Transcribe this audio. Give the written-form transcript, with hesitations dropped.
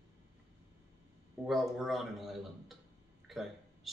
Well, we're on an island, okay?